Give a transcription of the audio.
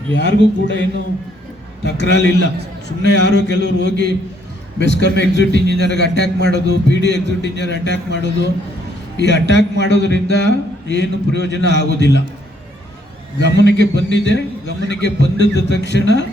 ಯಾರಿಗೂ ಕೂಡ ಏನು ತಕರಾರಿಲ್ಲ. ಸುಮ್ಮನೆ ಯಾರೋ ಕೆಲವರು ಹೋಗಿ ಬೆಸ್ಕಾಂ ಎಕ್ಸಿಕ್ಯೂಟಿವ್ ಇಂಜಿನಿಯರ್ಗೆ ಅಟ್ಯಾಕ್ ಮಾಡೋದು, PD executive engineer attack ಮಾಡೋದು, ಈ ಅಟ್ಯಾಕ್ ಮಾಡೋದ್ರಿಂದ ಏನು ಪ್ರಯೋಜನ ಆಗೋದಿಲ್ಲ. ಗಮನಕ್ಕೆ ಬಂದಿದೆ, ಗಮನಕ್ಕೆ ಬಂದಿದ್ದ ತಕ್ಷಣ.